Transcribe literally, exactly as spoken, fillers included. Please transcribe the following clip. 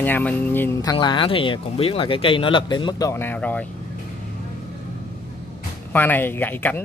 Nhà mình nhìn thân lá thì cũng biết là cái cây nó lật đến mức độ nào rồi. Hoa này gãy cánh.